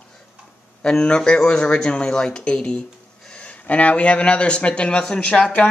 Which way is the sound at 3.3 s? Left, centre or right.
Left.